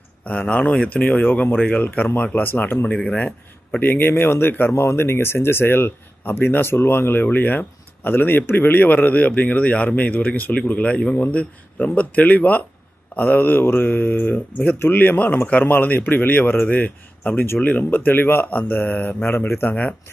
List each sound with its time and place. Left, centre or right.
0.3 s speech: left
4.7 s speech: left